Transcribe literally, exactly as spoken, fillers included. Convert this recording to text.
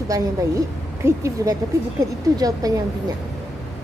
Cubaan yang baik, kreatif juga, tapi bukan itu jawapan yang Abi nak.